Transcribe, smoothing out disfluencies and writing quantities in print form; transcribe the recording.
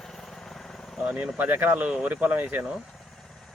నేను 10 ఎకరాలు వరి పొలం వేసాను.